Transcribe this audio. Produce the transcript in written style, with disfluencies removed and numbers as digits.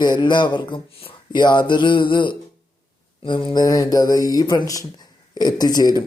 എല്ലാവർക്കും യാതൊരു നിബന്ധനയില്ലാതെ ഈ പെൻഷൻ എത്തിച്ചേരും.